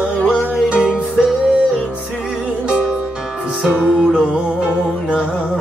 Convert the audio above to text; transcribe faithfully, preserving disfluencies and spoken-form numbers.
Riding fences for so long now.